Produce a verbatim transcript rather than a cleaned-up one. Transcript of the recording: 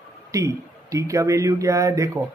T. T का value क्या है देखो।